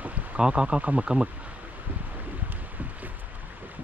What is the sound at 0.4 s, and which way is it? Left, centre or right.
Speech, right.